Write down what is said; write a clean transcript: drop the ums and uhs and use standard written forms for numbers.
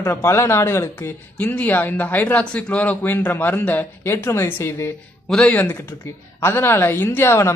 பல நாடுகளுக்கு இந்தியா இந்த ஹைட்ராக்சி குளோரோகுயின்ற மருந்தை ஏற்றுமதி செய்து உதவி வந்துகிட்டு இருக்கு. அதனால இந்தியாவை நம்ம